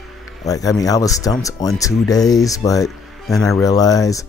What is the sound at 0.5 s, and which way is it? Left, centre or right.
Speech, centre.